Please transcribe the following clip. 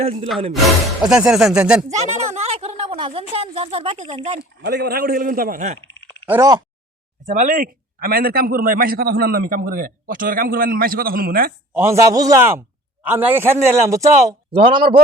দিলে হয় আমি। যান যান যান যান যান। যান না নারাই করে নেবো না, যান যান, যার যার বাড়িতে যান যান। মালিক, আমার রাগ উঠে গেল কিন্তু আমার, হ্যাঁ। র। আচ্ছা মালিক, আমি আইনের কাম করবো না, মাইসের কথা শুনাম না, আমি কাম করে কষ্ট করে কাম করবো, মাইসের কথা শুনবো না। অহন যা বুঝলাম, আমি আগে খেত নিয়ে এলাম বুঝছাও, যখন আমার।